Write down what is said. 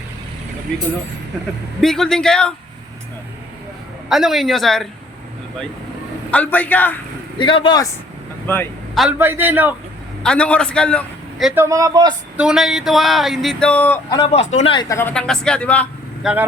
Taga Bicol ho. Bicol din kayo? Anong inyo, sir? Albay. Albay ka! Ikaw, boss? Albay. Albay din, oh. Anong oras ka? Ito, mga boss, tunay ito ha. Hindi to, ano boss, tunay. Taga Batangas ka, di ba?